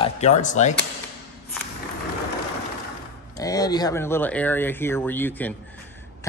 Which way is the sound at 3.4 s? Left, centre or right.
Centre.